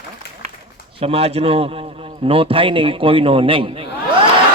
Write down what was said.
સમાજનો નો થાય ને એ કોઈનો નહીં.